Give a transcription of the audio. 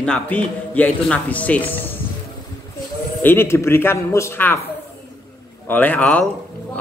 Nabi, yaitu Nabi Sis. Ini diberikan mushaf oleh Allah.